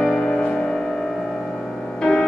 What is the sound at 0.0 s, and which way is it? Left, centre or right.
Music, centre.